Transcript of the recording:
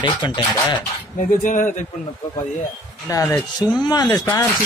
Tight பண்ணிட்டேங்கிற. நான் இதை வச்சு டைட் பண்ண பாதியே. ஏன்டா, அந்த சும்மா அந்த ஸ்பேனர்.